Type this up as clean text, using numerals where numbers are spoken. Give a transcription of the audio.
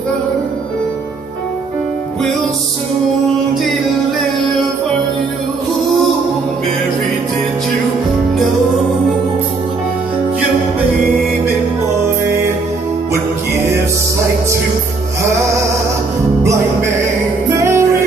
Will soon deliver you. Mary, did you know your baby boy would give sight to a blind man? Mary.